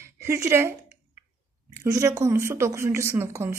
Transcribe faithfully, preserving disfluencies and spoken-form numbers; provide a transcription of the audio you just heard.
Hücre, hücre konusu dokuzuncu sınıf konusu.